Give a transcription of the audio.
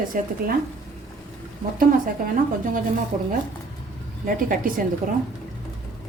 சேர்த்துக்கலாம். மொத்தமாக சேர்க்க வேணாம், கொஞ்சம் கொஞ்சமாக போடுங்க, இல்லாட்டி கட்டி சேர்ந்துக்கிறோம்.